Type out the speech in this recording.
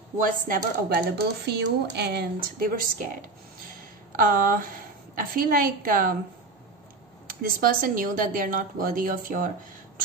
Was never available for you and they were scared. I feel like this person knew that they're not worthy of your